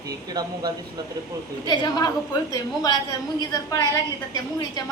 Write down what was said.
ती किडा मुंगा दिसला तरी पळतोय. त्याच्या मागं पळतोय. मुंगळा जर मुंगी जर पळायला लागली तर त्या मुंगळीच्या.